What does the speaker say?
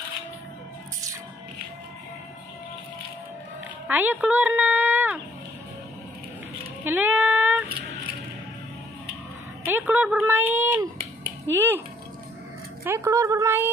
Ayo keluar, nak. Elea. Ayo keluar bermain. Ih. Ayo keluar bermain.